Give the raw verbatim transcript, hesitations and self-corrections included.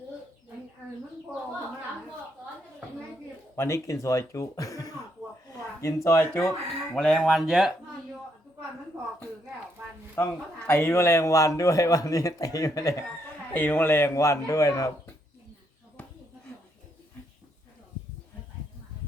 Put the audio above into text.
อันอันมันโผล่มา วันนี้กินซอยจุ มันหอกลัวกลัว กินซอยจุแมลงวันเยอะ นอนอยู่ทุกวันมันพอคือแล้วบ้านนี้ ต้องตีแมลงวันด้วยวันนี้ตีแมลงตีแมลงวันด้วยนะครับ